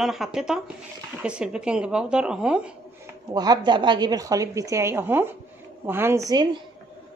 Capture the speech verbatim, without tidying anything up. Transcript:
أنا حطيتها، وكيس ال baking powder اهو. وهبدأ بقى أجيب الخليط بتاعي اهو وهنزل.